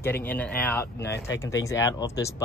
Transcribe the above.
Getting in and out, you know, taking things out of this